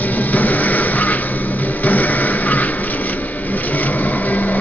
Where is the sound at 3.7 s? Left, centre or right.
Left.